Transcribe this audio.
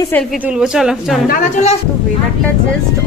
Selfie তুলবো, চলো চলো দাদা চলো। ওয়েদারটা জাস্ট।